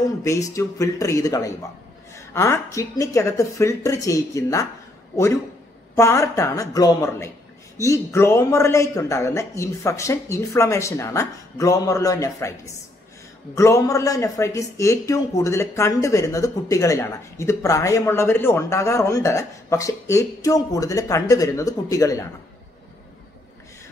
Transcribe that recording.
വേസ്റ്റും ഫിൽട്ടർ ചെയ്ത് കളയുക. ആ കിഡ്നിക്കകത്ത് ഫിൽട്ടർ ചെയ്യിക്കുന്ന ഒരു പാർട്ടാണ് ഗ്ലോമറുലൈ. ഈ ഗ്ലോമറുലൈക്കുണ്ടാകുന്ന ഇൻഫെക്ഷൻ, ഇൻഫ്ലമേഷൻ ആണ് glomerulo nephritis. Glomerulo nephritis ഏറ്റവും കൂടുതൽ കണ്ടുവരുന്നത് കുട്ടികളിലാണ്. ഇത് പ്രായമുള്ളവരിലും ഉണ്ടാകാറുണ്ട്, പക്ഷെ ഏറ്റവും കൂടുതൽ കണ്ടുവരുന്നത് കുട്ടികളിലാണ്.